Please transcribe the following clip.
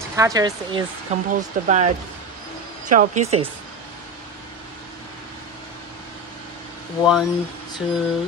Cutters is composed by 12 pieces. 1, 2,